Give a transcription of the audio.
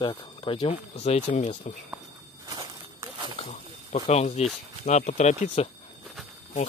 Так, пойдем за этим местом. Пока он здесь. Надо поторопиться. Он